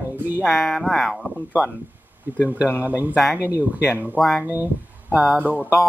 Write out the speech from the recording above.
Ghi A nó ảo, nó không chuẩn. Thì thường thường đánh giá cái điều khiển qua cái độ to.